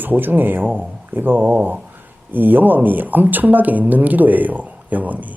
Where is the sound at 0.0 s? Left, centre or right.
Right.